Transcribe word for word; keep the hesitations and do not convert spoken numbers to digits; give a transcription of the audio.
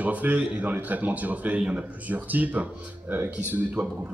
Anti-reflet, et dans les traitements anti-reflet, il y en a plusieurs types euh, qui se nettoient beaucoup plus.